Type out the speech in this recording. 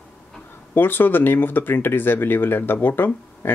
Also, the name of the printer is available at the bottom.